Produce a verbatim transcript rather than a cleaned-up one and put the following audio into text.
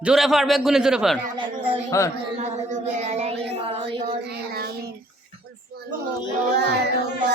জোরে ফর, বেগুনি জোরে ফর। হ্যাঁ।